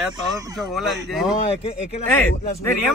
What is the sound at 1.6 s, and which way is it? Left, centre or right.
Speech, centre.